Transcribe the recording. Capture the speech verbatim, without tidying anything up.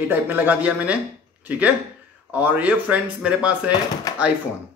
ये टाइप में लगा दिया मैंने, ठीक है। और ये फ्रेंड्स मेरे पास है आईफोन।